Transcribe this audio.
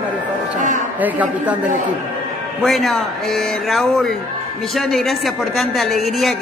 Mario Farrocha, el capitán del equipo. Bueno, Raúl, millón de gracias por tanta alegría.